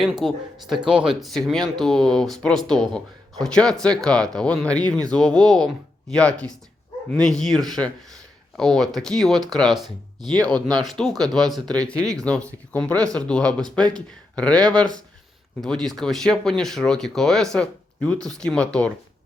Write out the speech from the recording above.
Ринку з такого сегменту, з простого. Хоча це ката, вон на рівні з Ловолом, якість не гірше. От, такий от красень. Є одна штука, 23 рік, знову ж таки, компресор, дуга безпеки, реверс, дводискове зчеплення, широкі колеса, ютовський мотор.